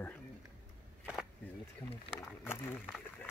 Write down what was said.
Yeah, let's come up over. Maybe we can get a better.